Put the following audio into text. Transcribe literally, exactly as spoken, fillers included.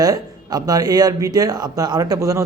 আপনার এ আর বিতে আপনার আরেকটা বোঝানো।